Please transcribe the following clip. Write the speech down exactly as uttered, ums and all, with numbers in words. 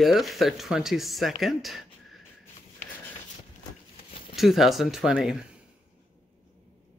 Or twenty-second, two thousand twenty.